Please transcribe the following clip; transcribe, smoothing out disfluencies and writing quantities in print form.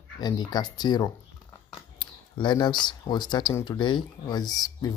and Castillo. Lineups was starting today was.